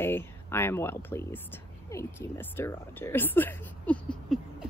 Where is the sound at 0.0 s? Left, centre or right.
Centre.